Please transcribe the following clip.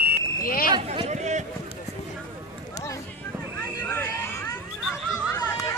Bien.